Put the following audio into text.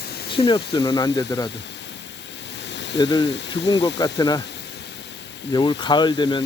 침엽수는 안 되더라도 얘들 죽은 것 같으나 이제 올 가을 되면